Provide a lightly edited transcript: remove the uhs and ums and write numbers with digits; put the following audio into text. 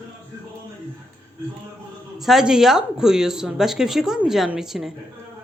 Sadece yağ mı koyuyorsun? Başka bir şey koymayacaksın mı içine?